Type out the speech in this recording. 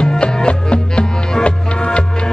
(no speech)